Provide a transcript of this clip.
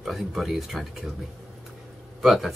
I think Buddy is trying to kill me. But that's